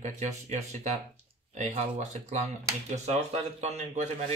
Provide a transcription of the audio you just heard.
Että jos sitä ei halua sit niin jos sä ostaisit ton niin kuin esimerkiksi.